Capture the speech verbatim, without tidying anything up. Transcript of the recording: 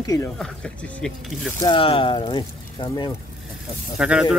Kilos. Casi cien kilos. Claro, también. Saca la.